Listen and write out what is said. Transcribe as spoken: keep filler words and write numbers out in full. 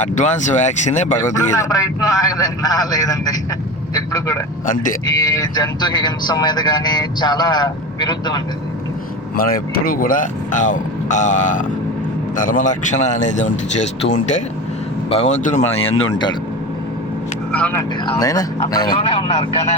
Advance వ్యాక్సినే Bhagavad Gita. ఎప్పుడు నా ప్రయత్నం ఆగదండి, నా లేదండి ఎప్పుడు కూడా. అంతే. ఈ జంతు హింస మీద కానీ చాలా విరుద్ధం అండి. మనం ఎప్పుడూ కూడా ఆ ఆ ధర్మరక్షణ అనేది ఒకటి చేస్తూ ఉంటే భగవంతుడు మన యందు ఉంటాడు. అవునండి. నైనా? అందరిలోనే ఉన్నారు కానీ.